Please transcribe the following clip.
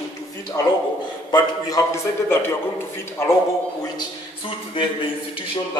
To fit a logo, but we have decided that we are going to fit a logo which suits the institution.